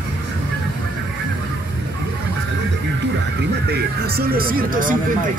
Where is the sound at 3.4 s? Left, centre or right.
Right.